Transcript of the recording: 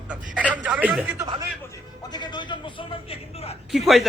এখন জনগণ কিন্তু ভালোই বোঝে, ওদিকে দুইজন মুসলমানকে হিন্দুরা কি কয়?